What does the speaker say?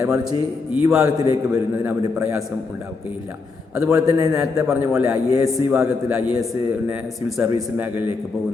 മറിച്ച് ഈ വിഭാഗത്തിലേക്ക് വരുന്നതിന് അവന് പ്രയാസം ഉണ്ടാവുകയില്ല. അതുപോലെ തന്നെ നേരത്തെ പറഞ്ഞ പോലെ IAS വിഭാഗത്തിൽ IAS പിന്നെ സിവിൽ സർവീസ് മേഖലയിലേക്ക് പോകുന്ന.